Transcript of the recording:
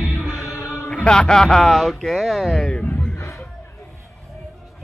Okay.